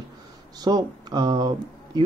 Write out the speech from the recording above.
So you